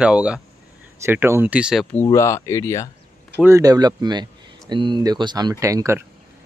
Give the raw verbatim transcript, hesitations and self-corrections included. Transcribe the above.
रहा होगा सेक्टर उनतीस है, पूरा area full develop में। देखो सामने टैंकर।